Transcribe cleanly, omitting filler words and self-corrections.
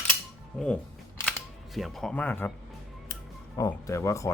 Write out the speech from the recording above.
โอ้ เสียงเพราะมากครับ อ๋อแต่ว่าขอ